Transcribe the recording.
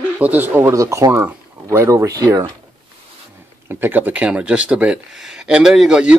Put this over to the corner right over here and pick up the camera just a bit. And there you go. You